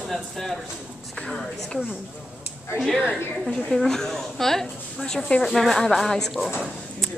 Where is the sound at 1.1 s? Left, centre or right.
Centre.